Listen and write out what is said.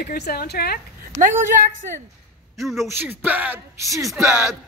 Soundtrack. Michael Jackson. You know she's bad. She's bad.